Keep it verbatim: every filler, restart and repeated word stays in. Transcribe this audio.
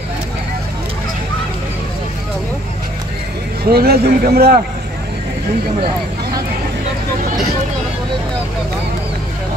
Zoom camera, zoom camera.